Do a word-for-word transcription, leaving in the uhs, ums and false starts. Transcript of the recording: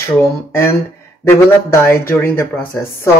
Mushroom and they will not die during the process. So